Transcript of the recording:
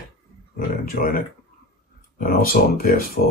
Really enjoying it. And also on the PS4,